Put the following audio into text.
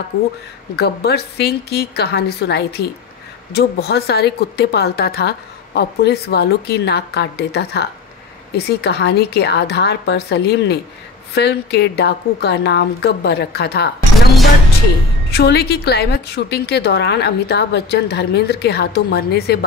डाकू गब्बर सिंह की कहानी सुनाई थी, जो बहुत सारे कुत्ते पालता था और पुलिस वालों की नाक काट देता था। इसी कहानी के आधार पर सलीम ने फिल्म के डाकू का नाम गब्बर रखा था। नंबर 6, शोले की क्लाइमैक्स शूटिंग के दौरान अमिताभ बच्चन धर्मेंद्र के हाथों मरने से।